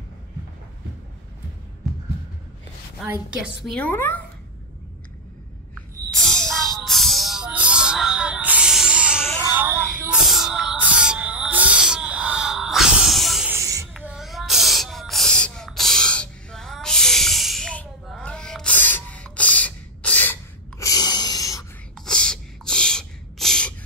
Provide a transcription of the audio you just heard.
I guess we know now.